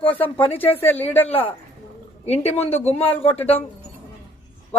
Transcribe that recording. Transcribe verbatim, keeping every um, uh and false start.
కోసం పనిచేసే లీడర్ల ఇంటి ముందు గుమ్మాలు కొట్టడం.